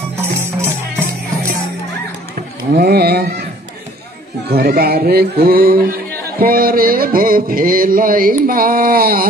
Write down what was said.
घरबारेको परे भो फेलैमा।